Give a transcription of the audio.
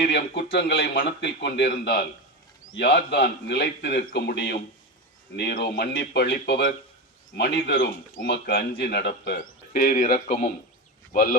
நீர் எம் குற்றங்களை மனத்தில் கொண்டிருந்தால் யார்தான் நிலைத்து நிற்க முடியும்? நீரோ மன்னிப்பு அளிப்பவர், மனிதரும் உமக்கு அஞ்சி நடப்பர். பேரிரக்கமும் வல்ல.